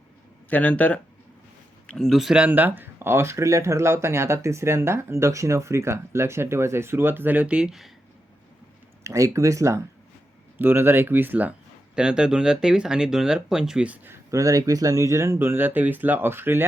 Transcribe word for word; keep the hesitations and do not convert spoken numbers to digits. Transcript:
त्यानंतर दुसऱ्यांदा ऑस्ट्रेलिया ठरला होता आणि आता तिसऱ्यांदा दक्षिण आफ्रिका. लक्षात ठेवायचं आहे. सुरुवात झाली होती एकवीसला, दोन हजार एकवीसला, त्यानंतर दोन हजार तेवीस आणि दोन हजार पंचवीस. दोन हजार एकवीसला न्यूझीलंड, दोन हजार तेवीसला ऑस्ट्रेलिया.